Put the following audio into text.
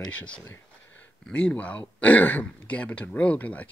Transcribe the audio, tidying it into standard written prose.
Graciously. Meanwhile, Gambit and Rogue are like,